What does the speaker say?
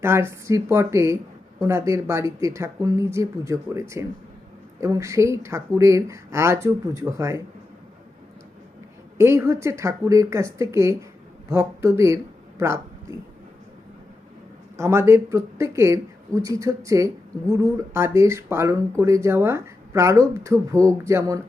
তার শ্রীপটে ওনাদের বাড়িতে ঠাকুর নিজে পুজো করেছেন এবং সেই ঠাকুরের আজও পুজো হয়। এই হচ্ছে ঠাকুরের কাছ থেকে ভক্তদের প্রাপ্তি। আমাদের প্রত্যেকের উচিত হচ্ছে গুরুর আদেশ পালন করে যাওয়া। প্রারব্ধ ভোগ যেমন।